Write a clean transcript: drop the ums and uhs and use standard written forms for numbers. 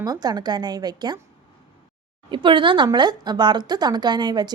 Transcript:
തണുക്കാനായി വയ്ക്കാം. ഇപ്പോഴത്തെ നമ്മൾ വറുത്ത് തണുക്കാനായി.